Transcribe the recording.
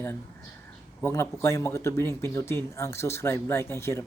Huwag na po kayong magatubiling pindutin ang subscribe, like, and share.